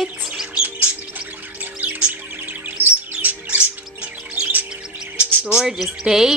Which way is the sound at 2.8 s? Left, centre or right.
Right.